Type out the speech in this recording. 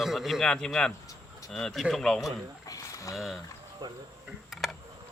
ทีมงานทีมงาน เออทีมชงเรามึง เออ